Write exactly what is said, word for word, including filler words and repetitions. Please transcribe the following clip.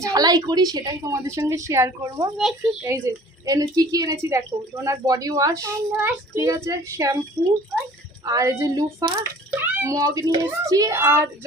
ঝালাই করি সেটাই তোমাদের সঙ্গে শেয়ার করব। এই যে এনে কি কি এনেছি দেখো, donor body wash, ঠিক আছে, শ্যাম্পু, আর এই যে লুফা মগ নিয়ে এসেছি, আর।